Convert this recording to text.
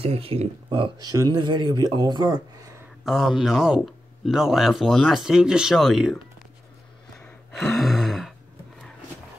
Thinking, well, shouldn't the video be over? No. No, I have one last thing to show you.